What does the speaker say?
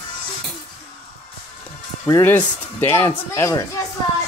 Weirdest dance ever.